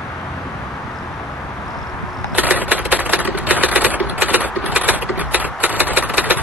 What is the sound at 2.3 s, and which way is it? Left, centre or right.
Typewriter, centre.